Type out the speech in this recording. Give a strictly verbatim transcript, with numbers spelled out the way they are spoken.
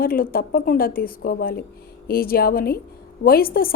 తప్పకుండా తీసుకోవాలి. ఈ జావని వయసుతో.